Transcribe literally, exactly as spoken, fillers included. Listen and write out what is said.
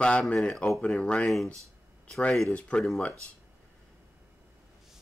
Five minute opening range trade is pretty much.